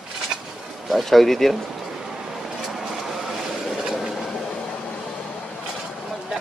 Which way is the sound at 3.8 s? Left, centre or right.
Centre.